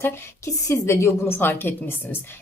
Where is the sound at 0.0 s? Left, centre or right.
Left.